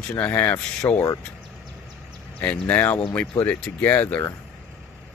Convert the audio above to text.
And a half short, and now when we put it together,